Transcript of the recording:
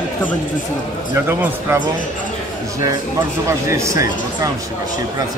Kto będzie decydował? Wiadomą sprawą, że bardzo ważny jest Sejm, bo tam się właściwie praca.